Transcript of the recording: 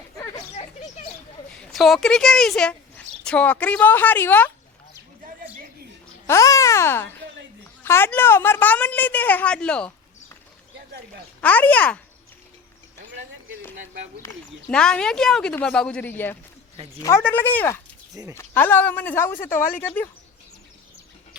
છોકરી કેવી છે? છોકરી બહુ સારી હો. હા, હાડલો માર બામણ લઈ દે હે હાડલો. આર્યા ના, મેં ક્યાં આવું કીધું મારા બા ગુજરી ગયા? પાવડર લગાવી. હાલો, હવે મને જવું છે તો વાલી કરી દો.